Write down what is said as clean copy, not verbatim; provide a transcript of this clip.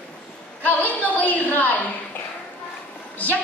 Калиновий рай.